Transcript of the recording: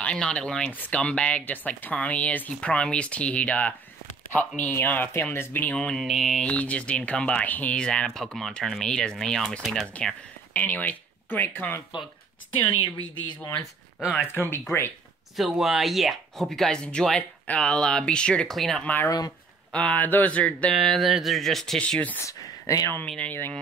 I'm not a lying scumbag, just like Tommy is. He promised he'd help me film this video, and he just didn't come by. He's at a Pokemon tournament. He obviously doesn't care. Anyway, great comic book. Still need to read these ones. It's gonna be great. So, yeah, hope you guys enjoyed. I'll be sure to clean up my room. Those are just tissues. They don't mean anything.